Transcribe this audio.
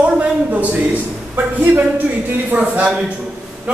Old man in those days, but he went to Italy for a family tour.